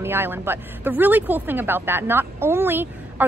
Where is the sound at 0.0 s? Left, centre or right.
Centre.